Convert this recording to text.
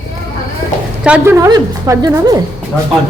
চারজন হবে, পাঁচজন হবে।